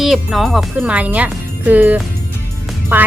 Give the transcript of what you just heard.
บน้องออกขึ้นมาอย่างเงี้ย คือ ปลาย